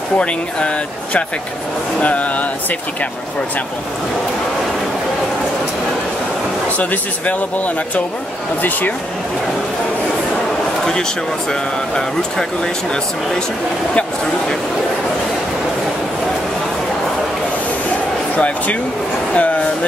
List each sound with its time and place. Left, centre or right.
0.2 s speech: left
6.8 s speech: left
11.9 s speech: centre
18.3 s speech: left
19.3 s vehicle: left